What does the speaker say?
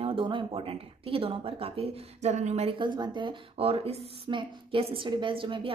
और दोनों इंपॉर्टेंट है, ठीक है। दोनों पर काफ़ी ज़्यादा न्यूमेरिकल्स बनते हैं और इसमें case study based में भी।